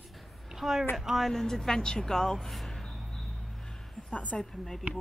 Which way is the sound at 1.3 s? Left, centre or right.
Centre.